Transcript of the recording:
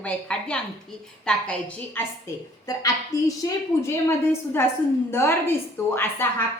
एखादी अंगठी टाकायची असते. तर अतिशय पूजेमध्ये सुद्धा सुंदर दिसतो असा हा.